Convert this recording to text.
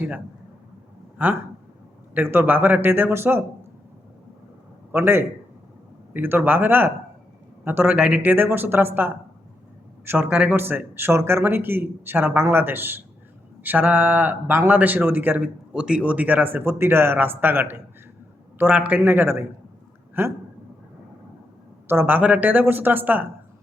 হ্যাঁ, দেখ তোর বাপের টেয়ে দিয়ে করছ কন্ডে? এটা কি তোর বাপের আর না তোরা গাইডে টেয়ে দিয়ে করছ রাস্তা? সরকারে করছে। সরকার মানে কি? সারা বাংলাদেশ, সারা বাংলাদেশের অধিকার আছে প্রতিটা রাস্তাঘাটে। তোরা আটকাই না কেটারে? হ্যাঁ, তোরা বাপের টেয়ে দিয়ে করছ রাস্তা?